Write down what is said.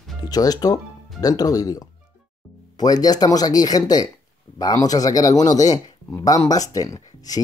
Dicho esto, dentro vídeo. Pues ya estamos aquí, gente. Vamos a sacar al bueno de Van Basten. Si